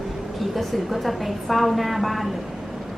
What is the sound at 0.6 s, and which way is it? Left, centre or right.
A woman's voice, centre.